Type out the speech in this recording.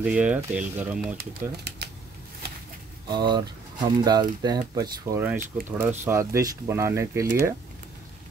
दिया है, तेल गर्म हो चुका है और हम डालते हैं पचफोरन, इसको थोड़ा स्वादिष्ट बनाने के लिए।